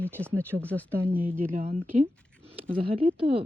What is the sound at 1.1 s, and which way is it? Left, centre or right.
Speech, centre.